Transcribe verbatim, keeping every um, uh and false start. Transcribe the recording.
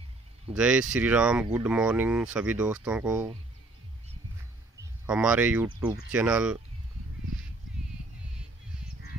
जय Shri Ram, good morning सभी दोस्तों को। हमारे यूट्यूब चैनल।